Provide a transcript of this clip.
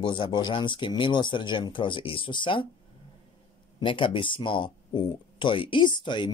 Za božanskim milosrđem kroz Isusa, neka bismo u toj istoj